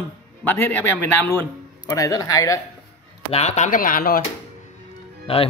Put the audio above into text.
Bắt hết FM Việt Nam luôn. Con này rất là hay đấy. Giá 800 ngàn thôi. Đây.